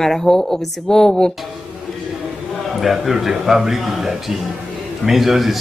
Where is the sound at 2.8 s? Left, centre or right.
Centre.